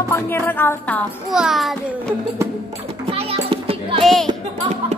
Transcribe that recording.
Pangeran Altaf. Waduh. Saya.